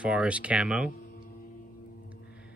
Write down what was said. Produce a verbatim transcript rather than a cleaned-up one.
Forest camo.